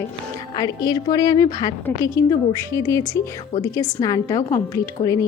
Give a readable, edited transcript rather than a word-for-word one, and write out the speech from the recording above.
আর এরপরে আমি ভাতটাকে কিন্তু বসিয়ে দিয়েছি, ওদিকে স্নানটাও কমপ্লিট করে নিই।